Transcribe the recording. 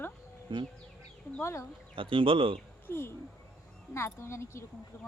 হুম। তুমি বলো। আর তুমি বলো। কি না, তুমি জানি কিরকম কিরকম।